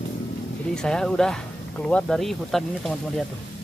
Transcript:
Jadi saya udah keluar dari hutan ini teman-teman, lihat tuh.